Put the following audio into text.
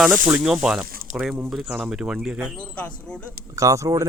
ആണ് പുളിങ്ങോം പാലം. കുറേ മുമ്പിൽ കാണാൻ പറ്റും വണ്ടിയൊക്കെ. കാസർഗോഡിനെ.